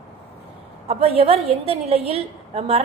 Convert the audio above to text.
அப்போ எவர் எந்த நிலையில்